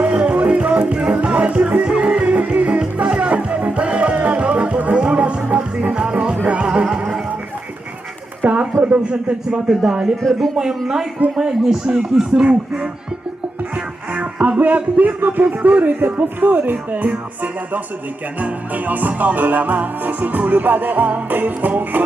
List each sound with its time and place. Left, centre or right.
0.0 s music: right
8.4 s a sound: right
9.5 s speech: centre
14.1 s speech: right
15.6 s music: right